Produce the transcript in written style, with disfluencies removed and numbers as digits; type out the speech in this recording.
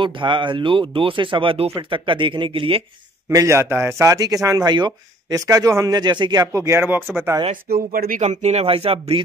2 से 2.25 फीट तक का देखने के लिए मिल जाता है। साथ ही किसान भाइयों, इसका जो हमने जैसे कि आपको गियर बॉक्स बताया, इसके ऊपर भी कंपनी ने भाई साहब।